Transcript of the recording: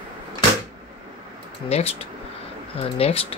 Next, next.